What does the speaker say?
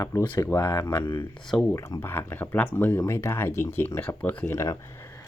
รู้สึกว่ามันสู้ลำบากนะครับ รับมือไม่ได้จริงๆนะครับ ก็คือนะครับ